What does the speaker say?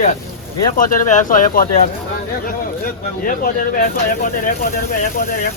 71 રૂપિયા, 171, 71 રૂપિયા, 171, 71 રૂપિયા, 71.